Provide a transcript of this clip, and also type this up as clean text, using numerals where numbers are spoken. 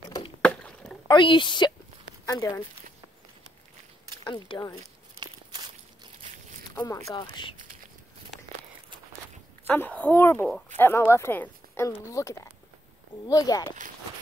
Are you so... I'm done. I'm done. Oh my gosh. I'm horrible at my left hand. And look at that. Look at it.